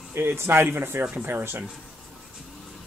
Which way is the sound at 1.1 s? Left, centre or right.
Right.